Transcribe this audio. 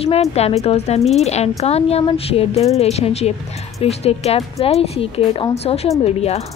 Demet Ozdemir and Can Yaman shared their relationship, which they kept very secret on social media.